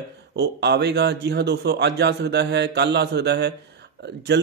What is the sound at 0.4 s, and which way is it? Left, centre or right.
Speech, right.